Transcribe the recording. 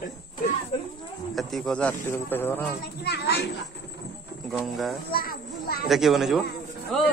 ଏତିକି ଗଜା ଆରଟି ସବୁ ପଇସା ନା। ଗଙ୍ଗା, ଏଇଟା କିଏ ବନେଇଯିବ?